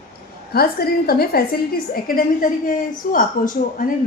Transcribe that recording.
ખાસ કરીને તમે ફેસિલિટીઝ એકેડેમી તરીકે શું આપો છો અને?